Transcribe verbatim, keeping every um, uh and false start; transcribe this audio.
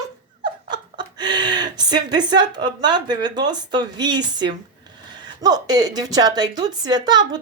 сімдесят одна дев'яносто вісім. Ну, е, дівчата, йдуть свята,